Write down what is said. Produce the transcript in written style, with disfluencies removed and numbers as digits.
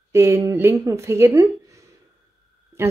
Den linken Fäden.